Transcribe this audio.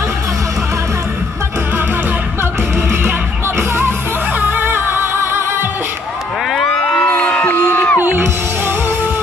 Katapatan, matapang at mabuti at mapagmahal na Pilipino.